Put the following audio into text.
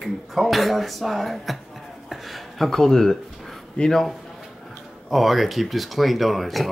Cold outside. How cold is it? You know? Oh, I got to keep this clean, don't I? So.